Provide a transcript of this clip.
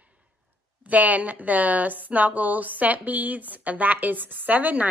Then the Snuggle scent beads, that is $7.99.